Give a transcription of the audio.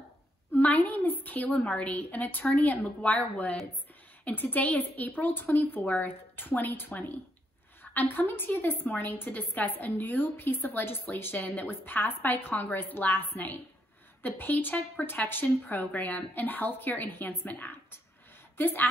My name is Kayla Marty, an attorney at McGuireWoods, and today is April 24th, 2020. I'm coming to you this morning to discuss a new piece of legislation that was passed by Congress last night, the Paycheck Protection Program and Healthcare Enhancement Act. This